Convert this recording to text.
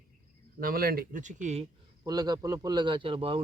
నమలండి, రుచికి పుల్లగా పుల్ల పుల్లగా చాలా బాగుంటుంది.